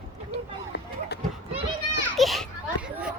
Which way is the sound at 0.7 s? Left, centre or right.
Left.